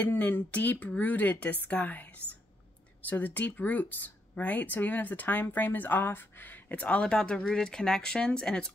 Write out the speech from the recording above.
Hidden in deep-rooted disguise. So the deep roots, right? So even if the time frame is off, it's all about the rooted connections, and it's